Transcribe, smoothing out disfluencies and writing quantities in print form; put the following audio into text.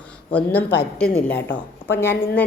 ഒന്നും പറ്റുന്നില്ല കേട്ടോ. അപ്പം ഞാൻ ഇന്ന്.